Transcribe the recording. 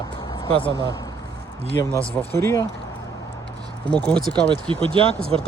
Вказана є в нас в авторія. Тому кого цікавить такий Кодіак, звертайтеся.